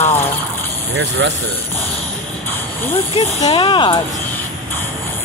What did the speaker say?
And here's the rest of it. Look at that.